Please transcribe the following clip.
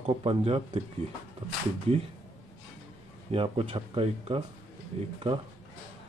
आपको पंजा तिग्गी, तो तिग्गी, यहाँ आपको छक्का इक्का इक्का।